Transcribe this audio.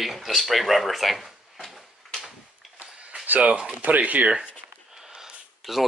The spray rubber thing. So put it here. Doesn't